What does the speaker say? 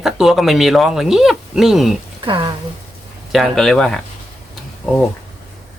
สักตัวก็ไม่มีร้องเลยเงียบนิ่ง ค่ะ อาจารย์ก็เลยว่า โอ้